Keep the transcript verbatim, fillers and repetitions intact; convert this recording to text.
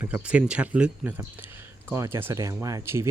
นะครับเส้นชัดลึกนะครับ ก็จะแสดงว่าชีวิต